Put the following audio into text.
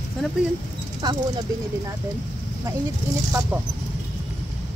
Ano po yung taho na binili natin? Mainit-init pa po.